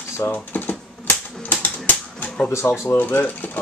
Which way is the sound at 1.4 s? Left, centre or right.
Left.